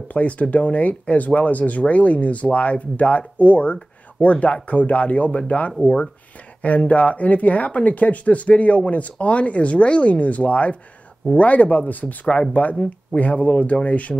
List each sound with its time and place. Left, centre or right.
0.1 s speech: left